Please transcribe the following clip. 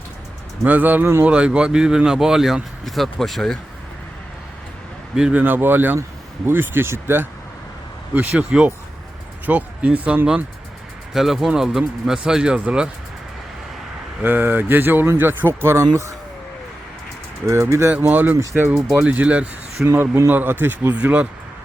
Mezarlığın orayı birbirine bağlayan Mithat Paşa'yı birbirine bağlayan bu üst geçitte ışık yok. Çok insandan telefon aldım, mesaj yazdılar. Gece olunca çok karanlık. Bir de malum işte bu baliciler, şunlar bunlar, ateş buzcular.